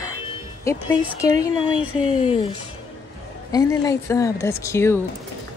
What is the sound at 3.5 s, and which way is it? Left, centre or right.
A woman's voice, centre.